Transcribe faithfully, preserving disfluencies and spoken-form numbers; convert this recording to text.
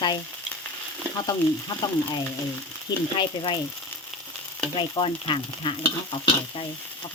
ใส่ เขาต้องเขาต้องไอ้ไอ้กินไข่ไปไว้ ไปไว้ก้อนข้างกระทะแล้วเขาเอาข้าวใส่เอา